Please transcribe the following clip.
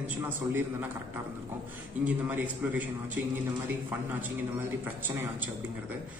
நான் சொல்லியிருந்தேன்னா கரெக்டாக இருந்திருக்கும். இங்கே இந்த மாதிரி எக்ஸ்ப்ளோரேஷன் ஆச்சு, இங்கே இந்த மாதிரி ஃபன் ஆச்சு, இங்கே இந்த மாதிரி பிரச்சனை ஆச்சு அப்படிங்கிறது.